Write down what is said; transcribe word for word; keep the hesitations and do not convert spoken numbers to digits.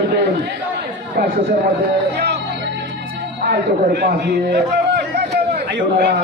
পাঁচশোর মধ্যে আলতো করে পাস দিয়ে ওনারা।